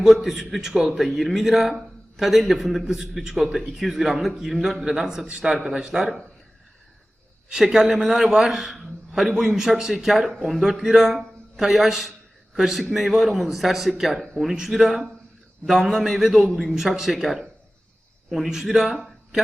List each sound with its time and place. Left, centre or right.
0.0 s a man's voice: centre
7.5 s a man's voice: centre
10.6 s a man's voice: centre